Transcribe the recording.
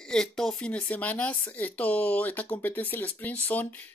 Estos fines de semana, estas competencias del sprint son